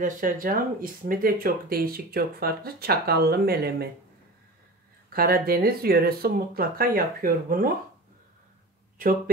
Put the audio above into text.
Paylaşacağım. İsmi de çok değişik, çok farklı. Çakallı meleme. Karadeniz yöresi mutlaka yapıyor bunu. Çok.